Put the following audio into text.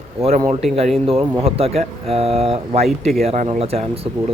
ഓരോ മോൾട്ടിങ് കഴിയുന്തോറും മുഖത്തൊക്കെ വൈറ്റ് കയറാനുള്ള ചാൻസ് കൂടുതൽ.